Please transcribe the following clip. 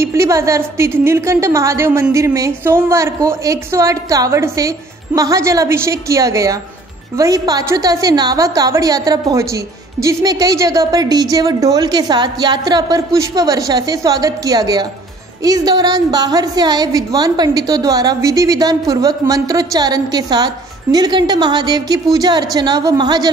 पीपली बाजार स्थित नीलकंठ महादेव मंदिर में सोमवार को 108 कावड़ से महाजलाभिषेक किया गया। वहीं पाचोता से नावा कावड़ यात्रा पहुंची, जिसमें कई जगह पर डीजे व ढोल के साथ यात्रा पर पुष्प वर्षा से स्वागत किया गया। इस दौरान बाहर से आए विद्वान पंडितों द्वारा विधि विधान पूर्वक मंत्रोच्चारण के साथ नीलकंठ महादेव की पूजा अर्चना व महाजल।